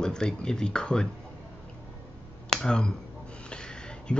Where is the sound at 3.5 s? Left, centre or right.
Centre.